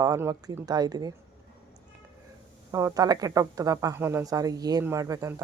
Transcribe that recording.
ನಿಧಾನವಾಗಿ ತಿಂತಾಯಿದ್ದೀನಿ. ತಲೆ ಕೆಟ್ಟೋಗ್ತದಪ್ಪ ಒಂದೊಂದು ಸಾರಿ, ಏನು ಮಾಡಬೇಕಂತ.